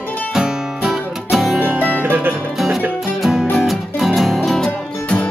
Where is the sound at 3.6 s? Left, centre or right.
Centre.